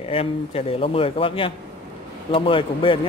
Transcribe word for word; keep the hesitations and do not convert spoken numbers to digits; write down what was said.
Em sẽ để loa mười các bác nhé. Loa mười cũng bền nhé.